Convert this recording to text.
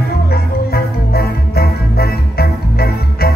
Yo les doy amor.